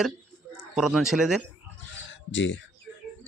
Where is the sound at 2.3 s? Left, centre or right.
Left.